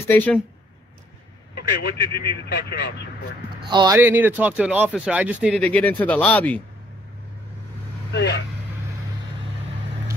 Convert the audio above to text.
Station. Okay, what did you need to talk to an officer for? Oh, I didn't need to talk to an officer. I just needed to get into the lobby. For what?